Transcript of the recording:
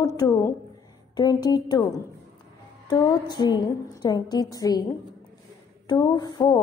2 22, 2 3 23, 2 4.